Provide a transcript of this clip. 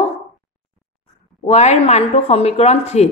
ৱাইৰ মানটো সমীকৰণ 3।